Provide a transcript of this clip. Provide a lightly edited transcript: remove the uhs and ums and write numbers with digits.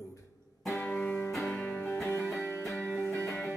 Road.